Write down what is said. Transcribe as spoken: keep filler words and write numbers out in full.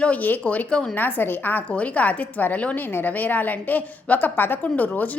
ఏ కోరిక ఉన్నా సరే ఆ కోరిక అతి త్వరలోనే నెరవేరాలంటే ఒక పదకొండు రోజులు.